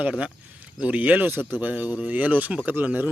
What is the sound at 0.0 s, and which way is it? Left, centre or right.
A man's voice, centre.